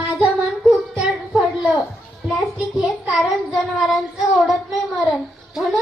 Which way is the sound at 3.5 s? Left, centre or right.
Centre.